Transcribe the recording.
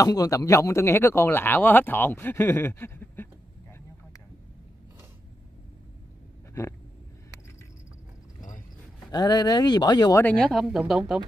Con tầm dông tôi nghe cái con lạ quá hết hồn. Đây, cái gì bỏ vô bỏ đây nhớt không? Tùng.